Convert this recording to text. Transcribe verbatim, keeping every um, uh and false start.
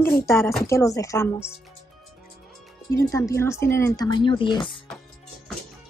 Gritar, así que los dejamos. Miren, también los tienen en tamaño diez.